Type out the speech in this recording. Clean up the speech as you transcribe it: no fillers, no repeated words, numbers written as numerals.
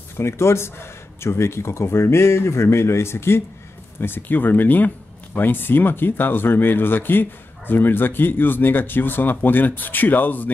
Os conectores. Deixa eu ver aqui qual que é o vermelho. O vermelho é esse aqui. Então esse aqui, o vermelhinho, vai em cima aqui, tá? Os vermelhos aqui, os vermelhos aqui e os negativos são na ponta. Ainda preciso tirar os